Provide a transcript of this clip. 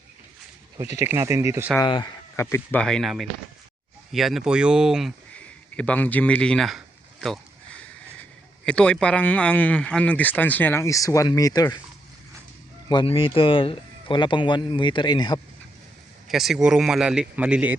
So check natin dito sa kapitbahay namin. Yan po yung ibang Gmelina. Ito. Ito ay parang ang anong distance niya lang is 1 meter. 1 meter, wala pang 1 meter and a half. Kaya siguro maliliit.